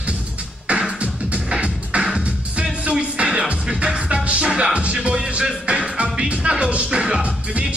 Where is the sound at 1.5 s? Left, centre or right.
Right.